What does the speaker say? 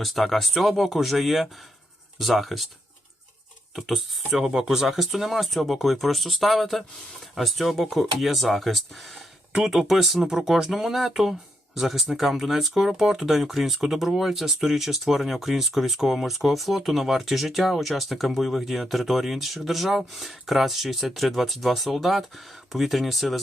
Ось так. А з цього боку вже є захист. Тобто з цього боку захисту нема, з цього боку ви просто ставите, а з цього боку є захист. Тут описано про кожну монету: захисникам Донецького аеропорту, День українського добровольця, сторіччя створення українського військово-морського флоту, на варті життя, учасникам бойових дій на території інших держав, КрАЗ 6322 солдат, повітряні сили.